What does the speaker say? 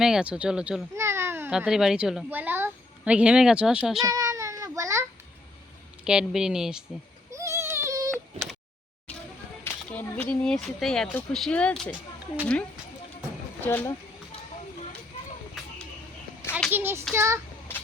ঘেমে গেছো, চলো চলো। না না না। তাড়াতাড়ি বাড়ি চলো। বলো। আরে ঘেমে গেছো, আসো আসো। না না না না, বলো। ক্যাডবেরি নিয়ে এসেছি, ক্যাডবেরি নিয়ে এসেছি, তাই এত খুশি হয়েছে। হুম, চলো। আর কি নিশ্চয়?